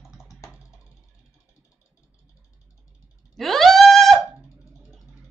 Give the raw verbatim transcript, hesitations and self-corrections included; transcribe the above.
Ah!